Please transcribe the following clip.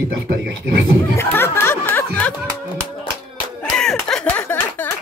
た2人が来てます。